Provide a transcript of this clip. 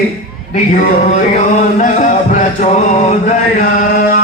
ధియో యో నః ప్రచోదయాత్.